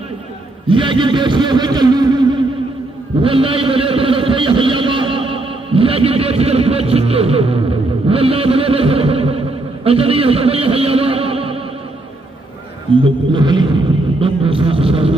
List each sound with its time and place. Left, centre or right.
0.7 s a man's voice: centre
13.3 s a man's voice: centre